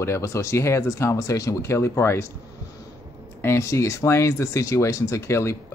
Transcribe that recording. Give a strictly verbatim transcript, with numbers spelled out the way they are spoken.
Whatever. So she has this conversation with Kelly Price, and she explains the situation to Kelly.